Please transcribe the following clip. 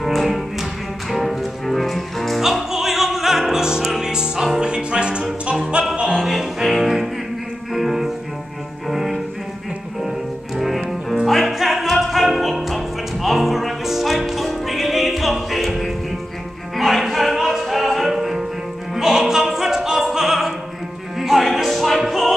The poor young lad must surely suffer. He tries to talk, but all in vain. I cannot help or comfort offer. I wish I could relieve your pain. I cannot help or comfort offer. I wish I could.